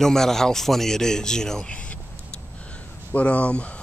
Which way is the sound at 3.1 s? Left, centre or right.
Left.